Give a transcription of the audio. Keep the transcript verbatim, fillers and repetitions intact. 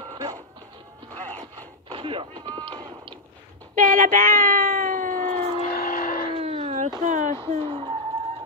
Bella.